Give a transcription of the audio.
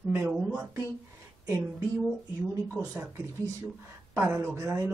Me uno a ti en vivo y único sacrificio para lograr el